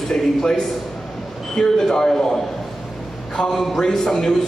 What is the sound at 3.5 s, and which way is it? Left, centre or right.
Speech, centre.